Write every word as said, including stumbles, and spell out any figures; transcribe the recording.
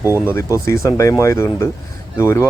പോകുന്നത്. ഇപ്പോൾ season time ആയതുകൊണ്ട് ഇത് ഒരുപാട്.